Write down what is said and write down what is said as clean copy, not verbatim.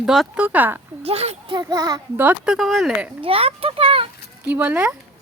দত্তকা। দত্তকা। দত্তকা বলে? দত্তকা। কি বলে?